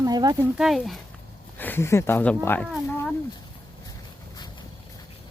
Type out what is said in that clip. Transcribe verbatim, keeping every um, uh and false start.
ไหนว่าถึงใกล้ ตามสบาย ร้อน